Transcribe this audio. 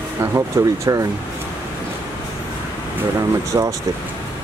I hope to return, but I'm exhausted.